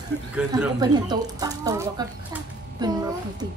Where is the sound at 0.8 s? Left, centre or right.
Centre.